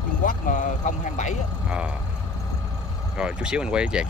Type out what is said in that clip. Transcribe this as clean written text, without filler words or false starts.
Trung Quốc mà 027 á. Rồi chút xíu mình quay chẹt.